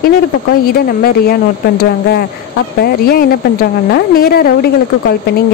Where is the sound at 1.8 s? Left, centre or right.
Left.